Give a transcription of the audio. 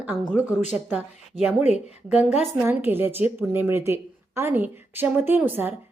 आंघोळ करू शकता. यामुळे गंगा स्नान केल्याचे पुण्य मिळते आणि क्षमतेनुसार.